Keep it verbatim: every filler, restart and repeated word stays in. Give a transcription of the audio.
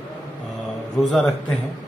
रोज़ा रखते हैं।